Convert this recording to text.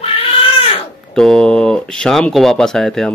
तो शाम को वापस आए थे हम।